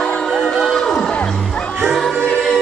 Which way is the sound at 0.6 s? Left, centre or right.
Centre.